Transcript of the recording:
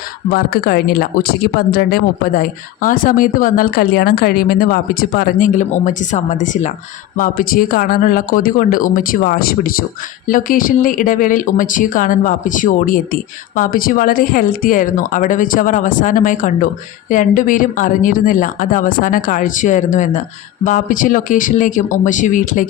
Work കഴിഞ്ഞില്ല. ഉച്ചയ്ക്ക് 12:30 ആ സമയത്ത് വന്നാൽ കല്യാണം കഴിയുമെന്ന് വാപ്പിച്ചി പറഞ്ഞെങ്കിലും ഉമ്മച്ചി സമ്മതിച്ചില്ല. വാപ്പിച്ചിയെ കാണാനുള്ള കൊതി കൊണ്ട് ഉമ്മച്ചി വാശി പിടിച്ചു. ലൊക്കേഷനിലെ ഇടവേളയിൽ ഉമ്മച്ചിയെ കാണാൻ വാപ്പിച്ചി ഓടിയെത്തി. വാപ്പിച്ചി വളരെ ഹെൽത്തി ആയിരുന്നു. അവിടെ വെച്ച് അവർ അവസാനമായി കണ്ടു. രണ്ടുപേരും അറിഞ്ഞിരുന്നില്ല അത് അവസാന കാഴ്ചയായിരുന്നു എന്ന്. വാപ്പിച്ചി ലൊക്കേഷനിലേക്കും ഉമ്മച്ചി വീട്ടിലേക്കും.